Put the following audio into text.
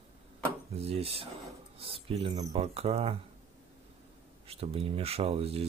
Здесь спилены бока, чтобы не мешало здесь.